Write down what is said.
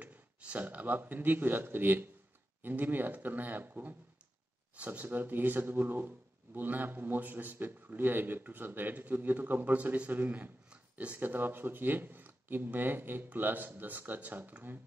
sir. अब आप हिंदी को याद करिए, हिंदी में याद करना है आपको। सबसे पहले तो यही शब्द बोलना है आपको, most respectfully I beg to sir that, क्योंकि ये तो कंपलसरी सभी में है। इसके बाद आप सोचिए कि मैं एक क्लास 10 का छात्र हूँ।